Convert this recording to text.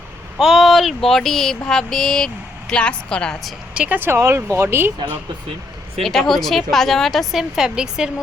All body এভাবে glass করা আছে, ঠিক আছে? All body. সালোয়ারটা same. এটা হচ্ছে পাজামাটা সেম ফ্যাব্রিক্সের।